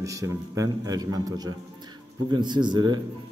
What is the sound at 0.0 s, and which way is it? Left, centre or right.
A man's voice, centre.